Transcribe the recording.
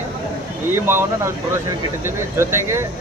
ಈ ಮಾವನ್ನು ನಾವು ಪ್ರದರ್ಶನಕ್ಕೆ ಇಟ್ಟಿದ್ದೀವಿ. ಜೊತೆಗೆ.